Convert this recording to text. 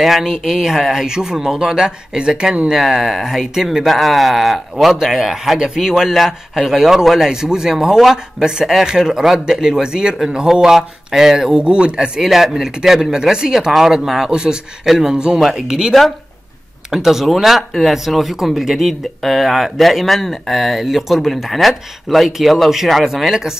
يعني إيه هيشوفوا الموضوع ده إذا كان هيتم بقى وضع حاجة فيه ولا هيغيروا ولا هيسيبوه زي ما هو. بس آخر رد للوزير ان هو وجود أسئلة من الكتاب المدرسي يتعارض مع أسس المنظومة الجديدة. انتظرونا، سنوافيكم بالجديد دائما لقرب الامتحانات. like يلا و share على زمايلك.